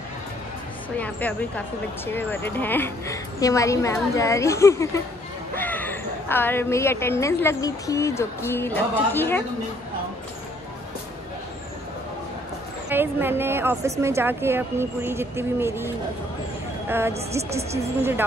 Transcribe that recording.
सो यहाँ पे अभी काफ़ी बच्चे वरिड हैं। ये हमारी मैम जा रही है और मेरी अटेंडेंस लग रही थी जो कि लग चुकी है। गाइस मैंने ऑफिस में जाके अपनी पूरी जितनी भी मेरी जिस जिस जिस चीज़ की मुझे।